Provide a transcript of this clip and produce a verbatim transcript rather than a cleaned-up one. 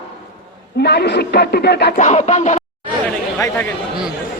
নারী শিক্ষার্থীদের কাছে আহ্বান। ভাই থাকেন।